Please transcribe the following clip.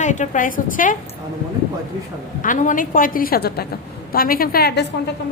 এটার প্রাইস হচ্ছে আনুমানিক 35,000। আনুমানিক 35,000 টাকা। তো আমি এখানকার অ্যাড্রেস, কন্ট্যাক্ট।